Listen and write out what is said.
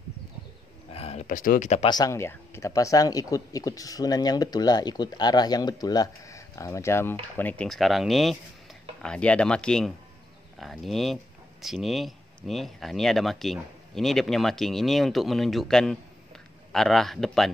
Lepas tu kita pasang dia. Kita pasang ikut susunan yang betul lah, ikut arah yang betul lah. Macam connecting sekarang ni, dia ada marking. Ni sini, ni, ni ada marking. Ini dia punya marking. Ini untuk menunjukkan arah depan.